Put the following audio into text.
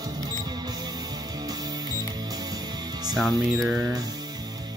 Sound meter.